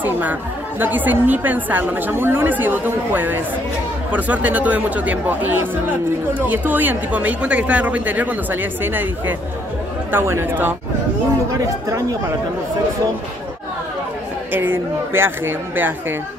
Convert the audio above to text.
No quise ni pensarlo. Me llamó un lunes y debutó un jueves. Por suerte no tuve mucho tiempo. Y estuvo bien, tipo, me di cuenta que estaba en ropa interior cuando salí a escena y dije, está bueno esto. Un lugar extraño para tener sexo. El peaje, un peaje.